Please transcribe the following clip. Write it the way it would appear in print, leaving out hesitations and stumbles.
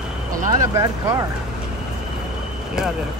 Well, not a bad car. Yeah, the